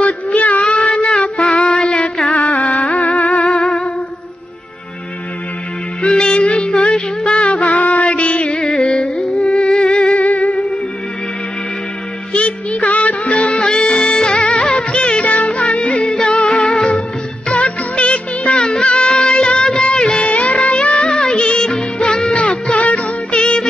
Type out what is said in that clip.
ഉദ്യാനപാലക നിൻ പുഷ്പവാടിയിൽ ഇക്കാട്ടുമുല്ല കിടമുണ്ടോ? പൊട്ടിട്ട നാളുകളേറെയായി ഒന്ന് പൊട്ടി.